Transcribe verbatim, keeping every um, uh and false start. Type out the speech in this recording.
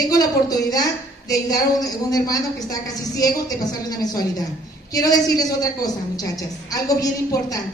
Tengo la oportunidad de ayudar a un, un hermano que está casi ciego, de pasarle una mensualidad. Quiero decirles otra cosa, muchachas, algo bien importante.